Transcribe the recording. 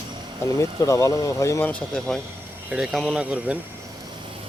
মানে মৃত্যুটা ভালোভাবে হয়, ইমানের সাথে হয়, এটাই কামনা করবেন।